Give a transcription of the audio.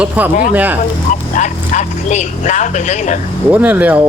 ดพร้อมนี่แม่ อัดเลขลาวไปเลยนะ โอ้ นั่นแล้ว